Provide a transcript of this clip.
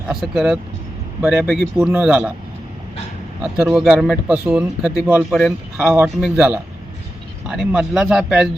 असं करत बऱ्यापैकी पूर्ण झाला. अथर्व गारमेंटपासून खतीब हॉलपर्यंत हा हॉटमिक्स झाला आणि मधलाच हा पॅच.